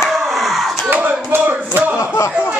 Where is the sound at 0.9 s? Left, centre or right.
Right.